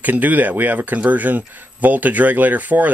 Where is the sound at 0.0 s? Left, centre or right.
Right.